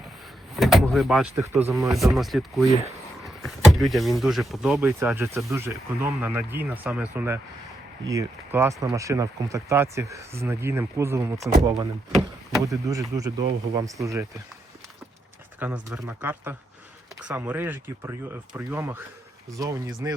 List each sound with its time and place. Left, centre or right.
0.5 s speech: centre
2.6 s speech: centre
3.2 s speech: centre
12.6 s speech: centre
15.5 s speech: centre